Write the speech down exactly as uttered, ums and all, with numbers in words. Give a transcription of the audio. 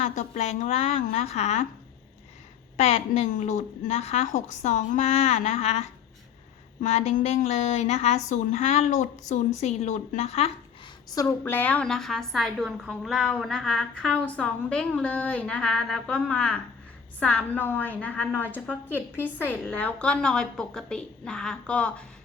ตัวแปลงร่างนะคะ แปดหนึ่ง หลุดนะคะ หกสอง มานะคะ มาเด้งๆเลยนะคะ ศูนย์ห้า หลุด ศูนย์สี่ หลุดนะคะ สรุปแล้วนะคะสายด่วนของเรานะคะ เข้า สอง เด้งเลยนะคะ แล้วก็มา สาม นอยนะคะ นอยเฉพาะกิจพิเศษแล้วก็นอยปกตินะคะ ก็